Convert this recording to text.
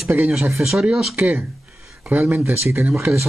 Pequeños accesorios que realmente si tenemos que